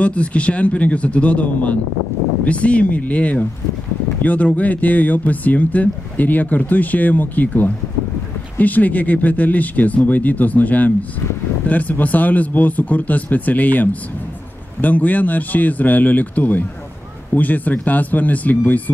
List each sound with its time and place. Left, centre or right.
0.0 s speech: centre